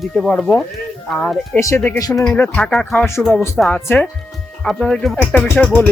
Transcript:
দিতে পারবো। আর এসে দেখে শুনে নিলে থাকা খাওয়ার সুব্যবস্থা আছে। আপনাদেরকে একটা বিষয় বলি।